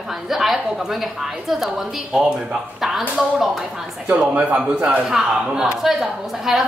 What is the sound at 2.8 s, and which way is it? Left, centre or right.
Speech, centre.